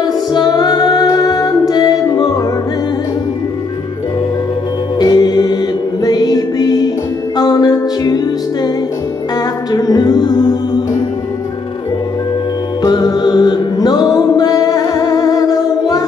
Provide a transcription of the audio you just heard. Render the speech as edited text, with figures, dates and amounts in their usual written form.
A Sunday morning, it may be on a Tuesday afternoon, but no matter what.